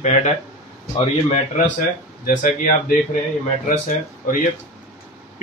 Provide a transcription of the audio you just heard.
Pad है और ये मैट्रेस है, जैसा कि आप देख रहे हैं ये मैट्रेस है और ये।